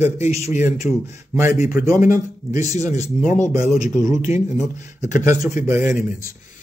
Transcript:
That H3N2 might be predominant this season is normal biological routine and not a catastrophe by any means.